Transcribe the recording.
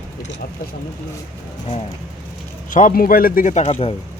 হ্যাঁ, সব মোবাইলের দিকে তাকাতে হবে।